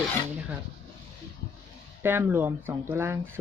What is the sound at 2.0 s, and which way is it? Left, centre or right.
Speech, centre.